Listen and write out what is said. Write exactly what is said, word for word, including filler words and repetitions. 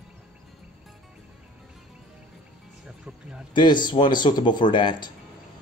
This one is suitable for that.